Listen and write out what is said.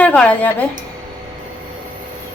করা যাবে।